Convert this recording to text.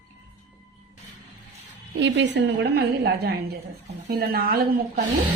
ఈ పీసులను కూడా మళ్ళీ ఇలా జాయిన్ చేసేసుకుందాం. ఇలా 4 ముక్కల్ని.